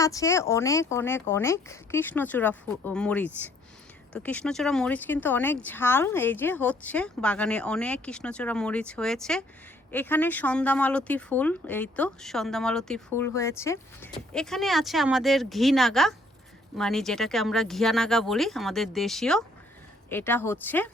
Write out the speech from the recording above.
আছে অনেক অনেক অনেক কৃষ্ণচূড়া মরিচ। তো কৃষ্ণচূড়া মরিচ কিন্তু অনেক ঝাল, এই যে হচ্ছে বাগানে অনেক কৃষ্ণচূড়া মরিচ হয়েছে। এখানে সন্ধ্যামালতী ফুল, এই তো সন্ধ্যামালতী ফুল হয়েছে। এখানে আছে আমাদের ঘি নাগা, মানে যেটাকে আমরা ঘিয়ানাগা বলি, আমাদের দেশীয়, এটা হচ্ছে।